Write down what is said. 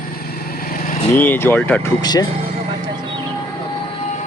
নিয়ে জলটা ঢুকছে।